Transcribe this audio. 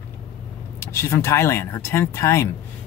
She's from Thailand, her 10th time.